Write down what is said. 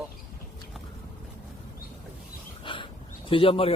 돼지 한 마리가.